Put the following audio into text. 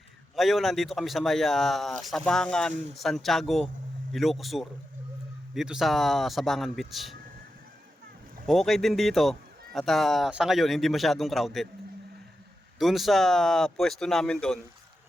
Ngayon nandito kami sa may Sabangan, Santiago, Ilocos Sur. Dito sa Sabangan Beach. Okay din dito at sa ngayon hindi masyadong crowded. Doon sa pwesto namin doon,